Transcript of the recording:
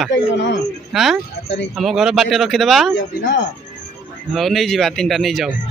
ହଁ, ଆମ ଘର ବାଟେ ରଖିଦେବା। ହଉ, ନେଇଯିବା, ତିନିଟା ନେଇଯାଅ।